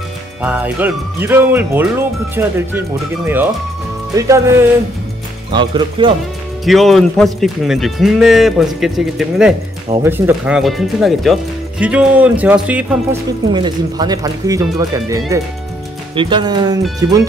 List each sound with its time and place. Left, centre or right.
0.4 s speech: centre
4.1 s speech: centre
6.6 s speech: centre
13.5 s speech: centre